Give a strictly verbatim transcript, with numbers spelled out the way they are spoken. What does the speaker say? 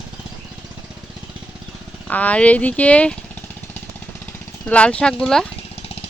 আর এদিকে লাল শাকগুলা।